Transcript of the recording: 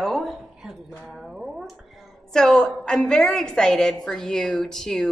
Hello. So I'm very excited for you to